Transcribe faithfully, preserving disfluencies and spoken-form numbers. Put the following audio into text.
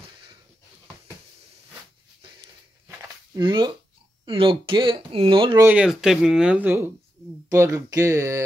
Lo, lo que no lo he terminado porque.